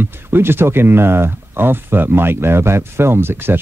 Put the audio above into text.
We were just talking off mic there about films, etc.